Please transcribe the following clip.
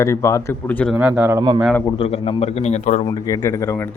சரி, பார்த்து பிடிச்சிருந்ததுன்னா தாராளமாக மேலே கொடுத்துருக்கிற நம்பருக்கு நீங்கள் தொடர்பு கொண்டு கேட்டு எடுக்கிறவங்க எடுத்து.